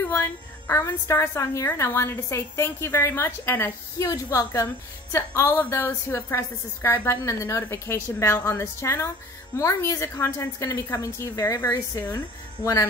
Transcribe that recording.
Everyone, Arwen Starsong here, and I wanted to say thank you very much and a huge welcome to all of those who have pressed the subscribe button and the notification bell on this channel. More music content is going to be coming to you very, very soon when I'm